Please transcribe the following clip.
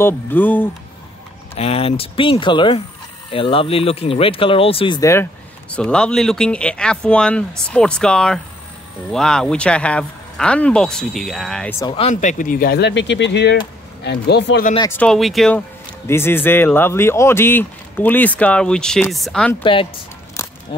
Blue and pink color. A lovely looking red color also is there. So lovely looking a F1 sports car. Wow, which I have unboxed with you guys or unpacked with you guys. Let me keep it here and go for the next toy vehicle. This is a lovely Audi police car which is unpacked.